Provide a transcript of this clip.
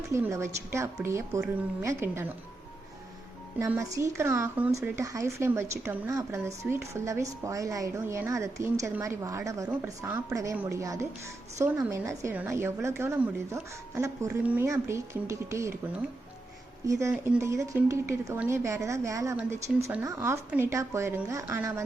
ஃப்ளேமில் வச்சுக்கிட்டு அப்படியே பொறுமையாக கிண்டணும். நம்ம சீக்கிரம் ஆகணும்னு சொல்லிட்டு ஹை ஃப்ளேம் வச்சுட்டோம்னா அப்புறம் அந்த ஸ்வீட் ஃபுல்லாகவே ஸ்பாயில் ஆகிடும். ஏன்னா அதை தீஞ்சது மாதிரி வாடை வரும், அப்புறம் சாப்பிடவே முடியாது. ஸோ நம்ம என்ன செய்யணும்னா எவ்வளோக்கு எவ்வளோ முடியுதோ நல்லா பொறுமையாக அப்படியே கிண்டிக்கிட்டே இருக்கணும். இதை கிண்டிக்கிட்டு இருக்க உடனே வேறு ஏதாவது வேலை வந்துச்சுன்னு சொன்னால் ஆஃப் பண்ணிட்டா போயிருங்க. ஆனால்.